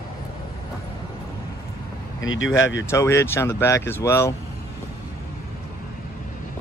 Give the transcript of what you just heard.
And you do have your tow hitch on the back as well.